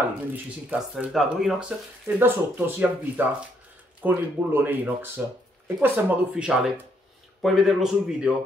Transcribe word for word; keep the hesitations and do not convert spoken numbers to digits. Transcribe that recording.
Quindi ci si incastra il dado inox e da sotto si avvita con il bullone inox. E questo è il modo ufficiale, puoi vederlo sul video.